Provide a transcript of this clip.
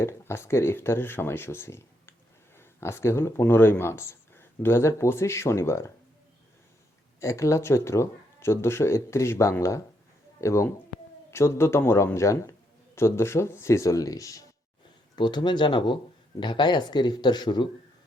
আজকের ইফতারের সময়সূচি। আজকে হলো 15ই মার্চ 2025 শনিবার, 1 চৈত্র 1431 বাংলা এবং 14তম রমজান 1446। প্রথমে জানাবো ঢাকায় আজকের ইফতার শুরু।